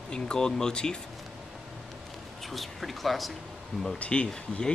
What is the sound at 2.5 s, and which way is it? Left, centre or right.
Speech, centre.